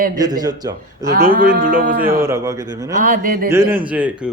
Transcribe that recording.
이해되셨죠? 그래서 로그인 눌러보세요라고 하게 되면은 아, 네네네. 얘는 이제 그